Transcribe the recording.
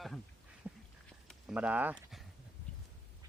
ธรรมดา